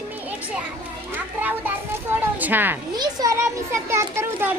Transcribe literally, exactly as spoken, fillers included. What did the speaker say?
मी एकशे अकरा उदाहरणं सोडवली. छान. मी स्वरा, मी सत्याहत्तर उदाहरणं.